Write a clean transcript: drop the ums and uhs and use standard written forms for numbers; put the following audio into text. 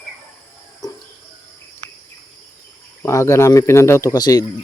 Maaga namin pinandaw to kasi.